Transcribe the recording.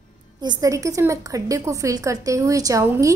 इस तरीके से मैं खड्डे को फिल करते हुए जाऊंगी।